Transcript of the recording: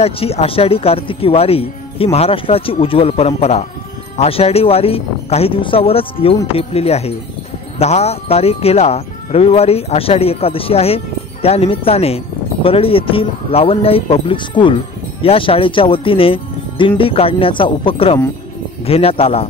ची आषाढी कार्तिकी वारी ही महाराष्ट्राची उज्ज्वल परंपरा. आषाढी वारी काही दिवसावरच येऊन ठेपलेली आहे. 10 तारखेला रविवारी आषाढी एकादशी आहे. त्यानिमित्ताने परळी येथील लावण्याई पब्लिक स्कूल या शाळेच्या वतीने दिंडी काढण्याचा उपक्रम घेण्यात आला.